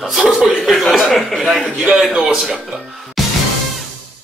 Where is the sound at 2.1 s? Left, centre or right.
Centre.